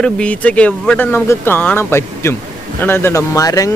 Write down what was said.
ഒരു ബീച്ചൊക്കെ എവിടെ നമുക്ക് കാണാൻ പറ്റും? കാരണം ഇതുണ്ടോ, മരങ്ങൾ.